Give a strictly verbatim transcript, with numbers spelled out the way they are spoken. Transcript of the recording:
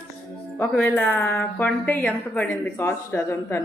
ఒకవేళ కొంటే ఎంత పడింది కాస్ట్ అదంతా?